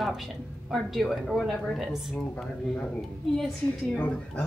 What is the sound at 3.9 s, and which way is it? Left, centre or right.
Speech, left.